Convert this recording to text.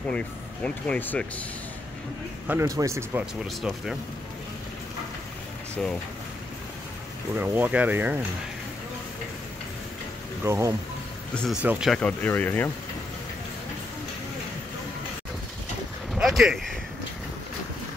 126. 126 bucks worth of stuff there. So we're gonna walk out of here and go home. This is a self-checkout area here. Okay.